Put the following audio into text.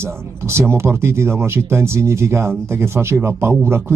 Santo. Siamo partiti da una città insignificante che faceva paura qui.